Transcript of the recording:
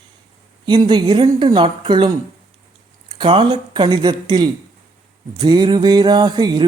இந்த 2 நாட்களும் காலக்கணிதத்தில் வேறு வேறாக.